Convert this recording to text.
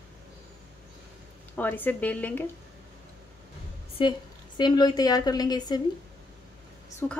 और इसे बेल लेंगे। सेम लोई तैयार कर लेंगे। इससे भी सूखा।